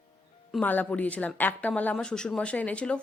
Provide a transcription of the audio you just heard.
মালা পরিয়েছিলাম। একটা মালা আমার শ্বশুরমশাই এনেছিল।